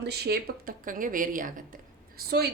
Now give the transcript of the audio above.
ಒಂದು ಶೇಪಿಗೆ ತಕ್ಕಂಗೆ ವೇರಿ ಆಗುತ್ತೆ. ಸೊ.